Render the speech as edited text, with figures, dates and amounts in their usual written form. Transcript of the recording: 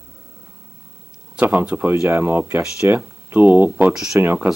Cofam, co powiedziałem o piaście. Tu po oczyszczeniu okazało